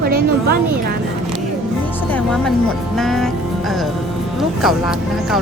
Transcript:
これのバニラの。 นี่แสดงว่ามันหมดหน้า ลูกเกาลัดนะคะเกา